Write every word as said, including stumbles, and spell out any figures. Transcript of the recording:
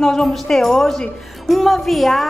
Nós vamos ter hoje uma viagem.